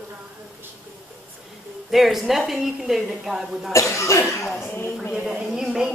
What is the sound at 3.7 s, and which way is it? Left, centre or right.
Speech, left.